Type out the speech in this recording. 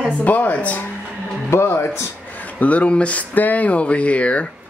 But little Miss Thang over here.